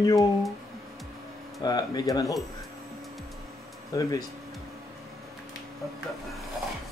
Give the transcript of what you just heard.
Voilà, Megaman rouge. Ça fait plaisir. Hop là.